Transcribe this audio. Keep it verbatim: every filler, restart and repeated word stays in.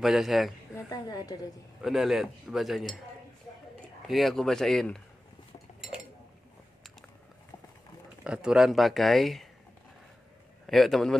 Baca sayang. Ternyata nggak ada tadi. Udah lihat bacanya. Ini aku bacain. Aturan pakai. Ayo teman-teman.